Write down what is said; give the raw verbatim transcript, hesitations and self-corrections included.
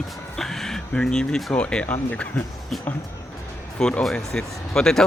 หรืองี้พี่ go เอออนดีกว่า Food Oasis Potato.